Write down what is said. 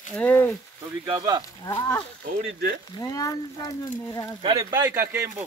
Tobigaba. Owulidde? Neyanziza nnyo, neyanziza. Kale bye Kakembo.